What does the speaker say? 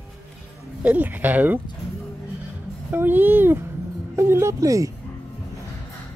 Hello. How are you? Are you lovely?